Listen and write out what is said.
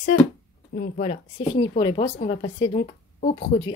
Donc voilà, c'est fini pour les brosses. On va passer donc au produit.